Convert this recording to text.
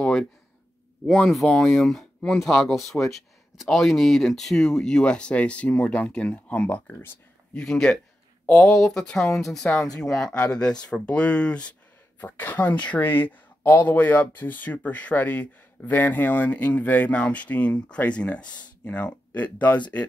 Floyd, one volume, one toggle switch. It's all you need, and two USA Seymour Duncan humbuckers. You can get all of the tones and sounds you want out of this for blues, for country, all the way up to super shreddy Van Halen, Yngwie, Malmsteen craziness. You know, it does it